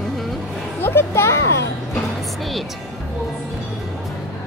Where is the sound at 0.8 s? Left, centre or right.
Left.